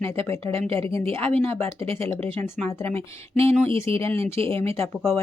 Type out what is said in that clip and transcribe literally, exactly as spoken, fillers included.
అయితే పెట్టడం జరిగింది. అవి నా బర్త్డే సెలబ్రేషన్స్ మాత్రమే. నేను ఈ సీరియల్ నుంచి ఏమీ తప్పుకోవాలి.